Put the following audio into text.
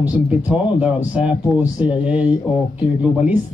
Som är betalda av Säpo, CIA och globalister.